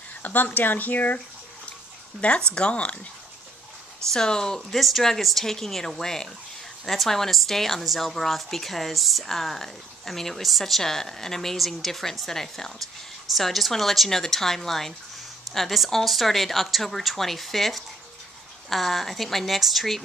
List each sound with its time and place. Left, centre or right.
0.2 s speech: left
2.5 s speech: left
4.1 s speech: centre
4.6 s a woman's voice: centre